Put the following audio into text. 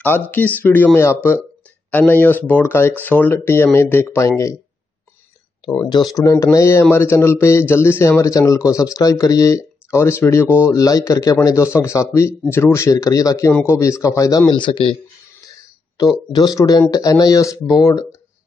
आज की इस वीडियो में आप NIOS board का एक सोल्ड TMA देख पाएंगे। तो जो स्टूडेंट नए हैं हमारे चैनल पे, जल्दी से हमारे चैनल को सब्सक्राइब करिए और इस वीडियो को लाइक करके अपने दोस्तों के साथ भी ज़रूर शेयर करिए ताकि उनको भी इसका फ़ायदा मिल सके। तो जो student NIOS board